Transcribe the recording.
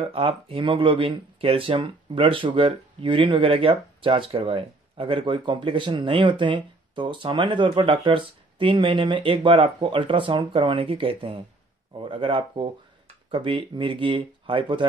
आप haemoglobin, calcium, blood sugar, urine वगैरह की आप जांच करवाएं। अगर कोई कॉम्प्लिकेशन नहीं होते हैं तो सामान्य तौर पर डॉक्टर्स 3 महीने में एक बार आपको अल्ट्रासाउंड करवाने की कहते हैं। और अगर आपको कभी मिर्गी, हाइपोथायरॉयड।